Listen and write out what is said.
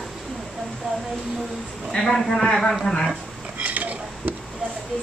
Ai văn khăn ai, văn khăn ai.